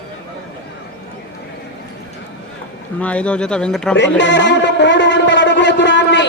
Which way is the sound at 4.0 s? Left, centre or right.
Left.